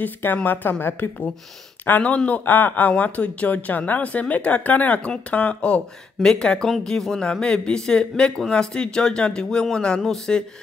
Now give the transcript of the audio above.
This kind matter, my people, I don't know how I want to judge am. Now I say make I carry am come turn up, make I come give una. Maybe say make una still judge am the way una know say.